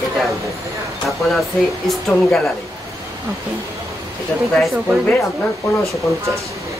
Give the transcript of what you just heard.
এটা আসবে। তারপর আছে স্টোন গ্যালারি। ওকে, এটা প্রাইস পড়বে আপনার 1550।